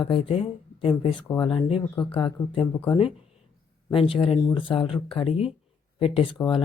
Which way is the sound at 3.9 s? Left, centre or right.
Left.